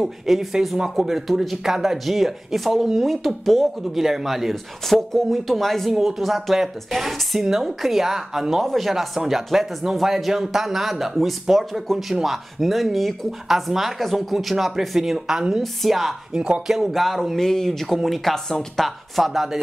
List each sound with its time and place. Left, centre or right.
0.0 s speech: centre
15.6 s speech: centre
16.3 s speech: centre
16.7 s speech: centre